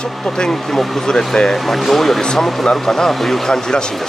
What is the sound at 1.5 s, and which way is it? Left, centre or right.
Speech, centre.